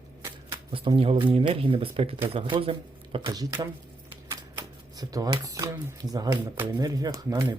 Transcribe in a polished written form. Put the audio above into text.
Основні головні енергії, небезпеки та загрози. Покажіть нам ситуацію загальна по енергіях на.